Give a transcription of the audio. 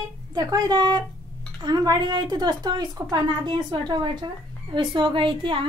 देखो इधर आंगनबाड़ी गई थी दोस्तों, इसको पहना दिए स्वेटर वेटर, अभी सो गई थी।